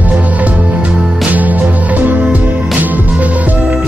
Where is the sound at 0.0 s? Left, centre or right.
Right.